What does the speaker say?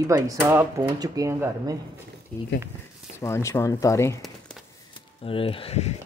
भाई साहब पहुंच चुके हैं घर में, ठीक है। सामान शमान उतारें और।